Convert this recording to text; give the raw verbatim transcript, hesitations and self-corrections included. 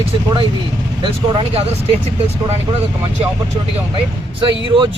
కూడా ఇది తెలుసుకోవడానికి, అదర్ స్టేట్స్కి తెలుసుకోవడానికి కూడా ఇది ఒక మంచి ఆపర్చునిటీగా ఉంటాయి. సో ఈ రోజు.